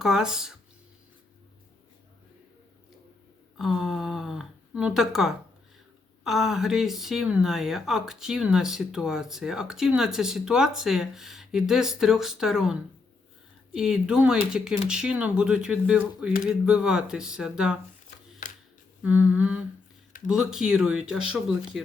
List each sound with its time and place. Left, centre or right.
0.0 s speech: centre
3.6 s speech: centre
13.7 s speech: centre
19.0 s speech: centre